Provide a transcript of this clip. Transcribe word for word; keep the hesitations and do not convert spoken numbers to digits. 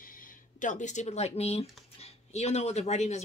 Don't be stupid like me. Even though the writing is